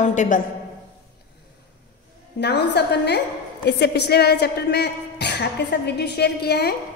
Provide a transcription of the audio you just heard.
Countable. Nouns अपन ने इससे पिछले वाले चैप्टर में आपके साथ वीडियो शेयर किया है।